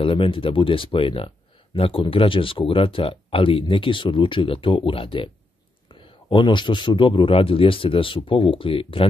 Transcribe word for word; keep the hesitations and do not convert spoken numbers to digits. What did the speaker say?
Element da bude spojena nakon građanskog rata, ali neki su odlučili da to urade. Ono što su dobro uradili jeste da su povukli granice.